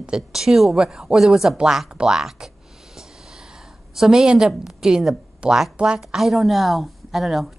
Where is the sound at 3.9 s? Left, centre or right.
Centre.